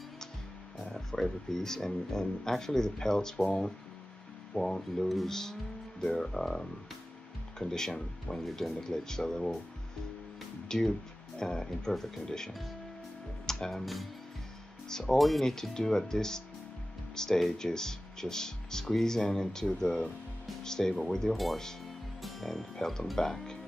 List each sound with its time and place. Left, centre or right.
0.9 s speech: centre
4.6 s speech: centre
8.5 s speech: centre
8.8 s speech: centre
10.7 s speech: centre
13.5 s speech: centre
14.9 s speech: centre
15.1 s speech: centre
15.4 s speech: centre
22.2 s music: centre
22.8 s speech: centre